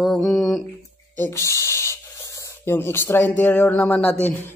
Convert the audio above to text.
Yung extra interior naman natin.